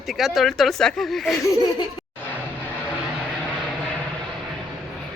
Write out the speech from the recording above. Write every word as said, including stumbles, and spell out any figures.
ತಿಕ್ಕ ತೊಳ್ ತೊಳ್ ಸಾಕಾಗ.